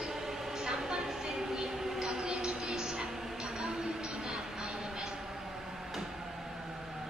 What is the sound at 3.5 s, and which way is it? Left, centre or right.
Vehicle, centre.